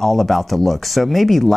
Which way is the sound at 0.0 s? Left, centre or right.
Centre.